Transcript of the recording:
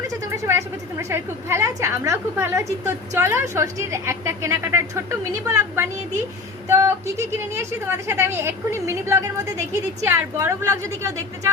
আছো তোমরা সবাই? আশা করছি তোমরা সবাই খুব ভালো আছো, আমরাও খুব ভালো আছি। তো চলো ষষ্ঠীর একটা কেনাকাটার ছোট্ট মিনি ব্লগ বানিয়ে দিই। তো কি কি কিনে নিয়ে এসেছি তোমাদের সাথে আমি এক্ষুনি মিনি ব্লগের মধ্যে দেখিয়ে দিচ্ছি। আর বড় ব্লগ যদি কেউ দেখতে চাও।